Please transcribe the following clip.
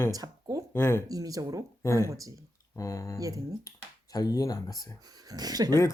잡고 임의적으로 하는 거지. 이해됐니? 잘 이해는 안 갔어요. 왜?